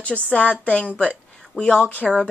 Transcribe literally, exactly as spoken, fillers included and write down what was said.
Such a sad thing, but we all care about.